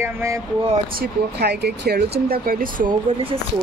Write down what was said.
ଆମେ ପୁଅ ଅଛି, ପୁଅ ଖାଇକି ଖେଳୁଛି। ମୁଁ ତାକୁ କହିଲି ଶୋ ବୋଲି, ସେ।